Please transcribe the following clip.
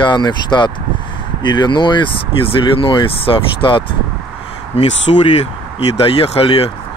В штат Иллинойс, из Иллинойса в штат Миссури и доехали.